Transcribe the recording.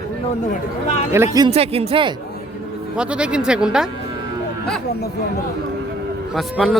এলে কিনছে, কিনছে কততে কিনছে? কোনটা 55।